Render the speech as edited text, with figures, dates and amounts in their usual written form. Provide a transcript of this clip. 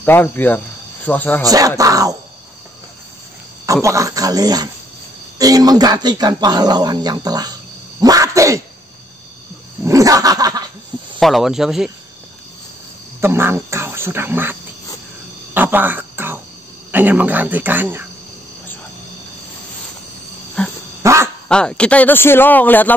Tahan biar suasana hati. Saya tahu. Apakah kalian ingin menggantikan pahlawan yang telah mati? Pahlawan siapa sih? Teman kau sudah mati. Apakah kau ingin menggantikannya? Hah? Ah, kita itu silo ngeliat.